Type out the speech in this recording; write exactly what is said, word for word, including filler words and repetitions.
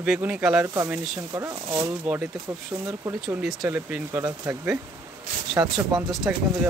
বেগুনি colour combination করা, all বডিতে খুব সুন্দর করে চন্ডি স্টাইলে প্রিন্ট করা থাকবে। সাতশো পঞ্চাশ টাকা কিন্তু।